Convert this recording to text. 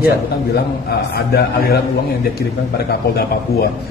Bersangkutan bilang ada aliran uang yang dia kirimkan kepada Kapolda Papua.